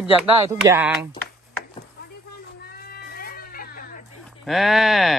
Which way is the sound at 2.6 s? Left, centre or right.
Left.